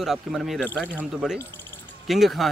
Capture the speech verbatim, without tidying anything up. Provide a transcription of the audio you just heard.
और आपके मन में ये रहता है कि हम तो बड़े किंग खां।